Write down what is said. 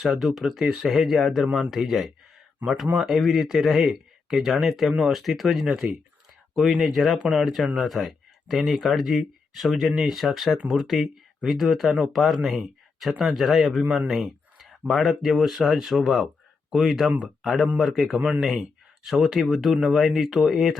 સાધુ પ્રત્યે સહેજે આદરમાન થઈ જાય. મઠમાં એવી રીતે રહે કે જાણે તેમનું અસ્તિત્વ જ નથી. કોઈને જરા પણ અડચણ ન થાય તેની કાળજી. સૌજન્યની સાક્ષાત મૂર્તિ, વિદ્વતાનો પાર નહીં, છતાં જરાય અભિમાન નહીં. બાળક જેવો સહજ સ્વભાવ, કોઈ દંભ, આડંબર કે ઘમંડ નહીં. સૌથી વધુ નવાઈની તો એ.